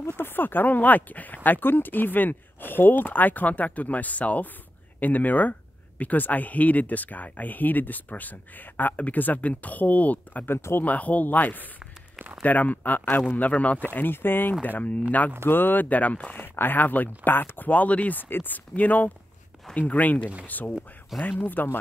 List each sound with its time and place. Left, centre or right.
0.1 s speech: left
10.4 s speech: left
10.8 s speech: left
13.8 s speech: left
14.6 s speech: left
16.3 s speech: left